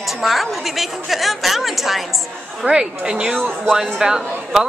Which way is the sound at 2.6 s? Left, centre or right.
Centre.